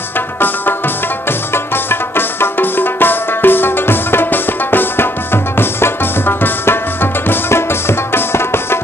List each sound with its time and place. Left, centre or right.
1.5 s music: left